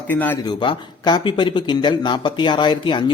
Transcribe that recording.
രൂപ, കാപ്പിപ്പരിപ്പ് കിൻഡൽ 46,500.